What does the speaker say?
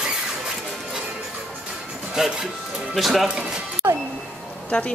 No, mister. Daddy.